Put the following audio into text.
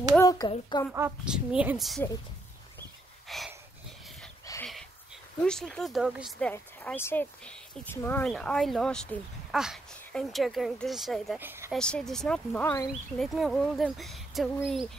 Worker come up to me and said, "Whose little dog is that?" I said, "It's mine. I lost him." Ah, I'm joking to say that. I said, "It's not mine. Let me hold him till we